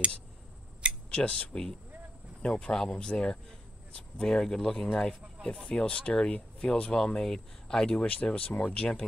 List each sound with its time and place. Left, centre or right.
1.1 s speech: left
8.1 s speech: left